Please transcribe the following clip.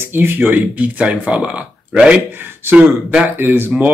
If you're a big time farmer, right? So that is more.